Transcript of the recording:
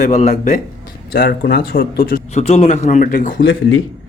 এবার লাগবে চার কোনা। তো চলুন এখন আমরা এটাকে খুলে ফেলি।